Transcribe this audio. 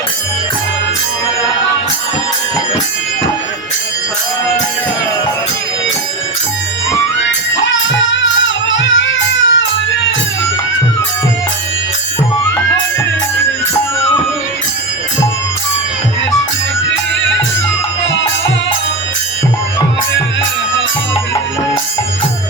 Hare Krishna, Krishna Krishna, Hare Hare.